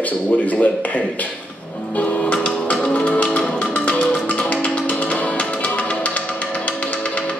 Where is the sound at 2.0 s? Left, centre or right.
Left.